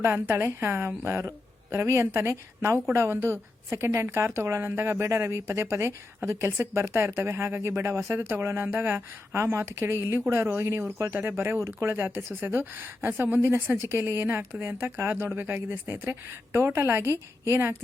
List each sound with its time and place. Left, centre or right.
0.0 s a woman's voice: right
9.3 s a woman's voice: right